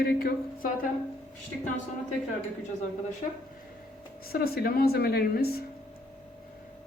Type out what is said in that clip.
Gerek yok. Zaten piştikten sonra tekrar dökeceğiz arkadaşlar. Sırasıyla malzemelerimiz.